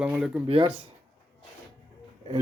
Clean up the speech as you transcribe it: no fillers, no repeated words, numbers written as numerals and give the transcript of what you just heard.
আসসালামু আলাইকুম ভিউয়ার্স।